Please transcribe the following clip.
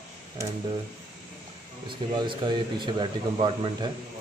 And इसके बाद इसका ये पीछे बैटरी कंपार्टमेंट है।